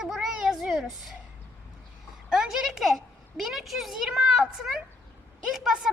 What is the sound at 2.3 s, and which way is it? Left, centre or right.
A child's voice, centre.